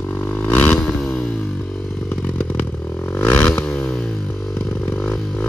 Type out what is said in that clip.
(no speech)